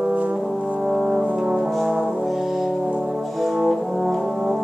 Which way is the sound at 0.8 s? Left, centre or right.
Centre.